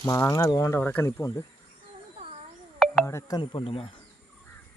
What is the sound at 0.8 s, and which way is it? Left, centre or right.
Speech, left.